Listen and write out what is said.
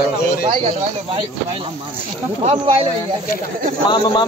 மாமா.